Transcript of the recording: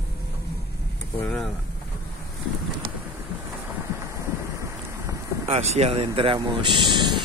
Pues nada. Así adentramos.